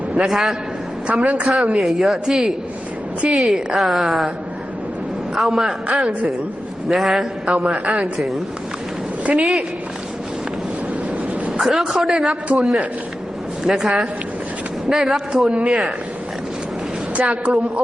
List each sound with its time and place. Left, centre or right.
0.1 s a man's voice: centre
1.2 s a man's voice: right
1.5 s a woman's voice: centre
5.4 s a woman's voice: centre
9.4 s a woman's voice: centre
11.9 s a woman's voice: centre
15.4 s a man's voice: right
17.4 s a man's voice: right